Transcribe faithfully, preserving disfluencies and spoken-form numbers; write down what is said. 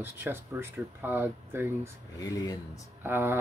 Chest burster pod things. Aliens. Uh,